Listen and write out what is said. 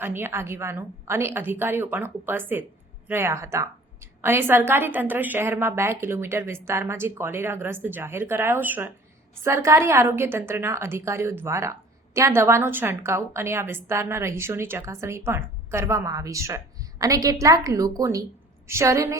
અન્ય આગેવાનો અને અધિકારીઓ પણ ઉપસ્થિત રહ્યા હતા. અને સરકારી તંત્ર શહેરમાં 2 કિલોમીટર વિસ્તારમાં જે કોલેરાગ્રસ્ત જાહેર કરાયો છે, સરકારી આરોગ્ય તંત્રના અધિકારીઓ દ્વારા ત્યાં દવાનો છંટકાવ અને આ વિસ્તારના રહીશોની ચકાસણી પણ કરવામાં આવી છે અને કેટલાક લોકોની શરીરની